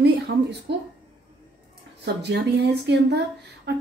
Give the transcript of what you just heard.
में हम इसको सब्जियां भी हैं इसके अंदर और।